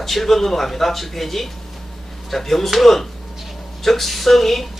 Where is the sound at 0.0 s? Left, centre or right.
Centre.